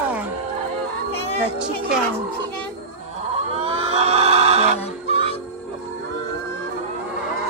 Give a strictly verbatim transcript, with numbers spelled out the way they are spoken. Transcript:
The chicken. Yeah.